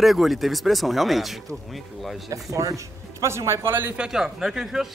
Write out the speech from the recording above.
Entregou, ele teve expressão, realmente. É muito ruim aquilo lá, gente. É forte. Tipo assim, o Maicon ele fez aqui, ó. Na hora que ele fez.